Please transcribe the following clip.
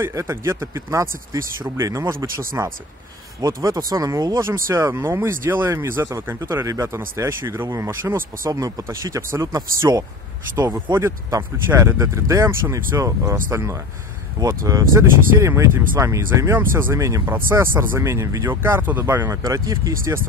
Это где-то 15 тысяч рублей, ну, может быть, 16. Вот в эту цену мы уложимся, но мы сделаем из этого компьютера, ребята, настоящую игровую машину, способную потащить абсолютно все, что выходит, там, включая Red Dead Redemption и все остальное. Вот, в следующей серии мы этим с вами и займемся, заменим процессор, заменим видеокарту, добавим оперативки, естественно.